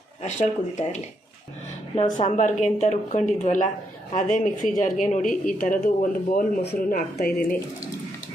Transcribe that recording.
ಅಷ್ಟರಲ್ಲಿ ಕುದೀತಾ ಇರಲಿ. ನಾವು ಸಾಂಬಾರಿಗೆ ಅಂತ ರುಬ್ಕೊಂಡಿದ್ವಲ್ಲ, ಅದೇ ಮಿಕ್ಸಿ ಜಾರ್ಗೆ ನೋಡಿ ಈ ಥರದ್ದು ಒಂದು ಬೌಲ್ ಮೊಸರನ್ನ ಹಾಕ್ತಾಯಿದ್ದೀನಿ.